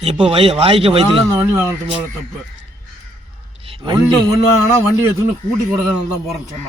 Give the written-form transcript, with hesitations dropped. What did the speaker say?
இப்போ வாய்க்க வயிற்றுக்கு அந்த வண்டி வாங்கினது முதல்ல தப்பு. ஒன்று வாங்கினா வண்டி எடுத்துன்னு கூட்டி கொடுக்கணும் தான் போகிறேன்னு சொன்னான்.